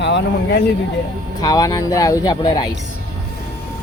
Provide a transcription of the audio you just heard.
ખાવાનું મંગાવી લીધું છે. ખાવાના અંદર આવ્યું છે આપણે રાઈસ.